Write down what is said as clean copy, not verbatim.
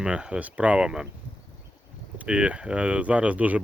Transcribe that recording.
Справами. І зараз дуже.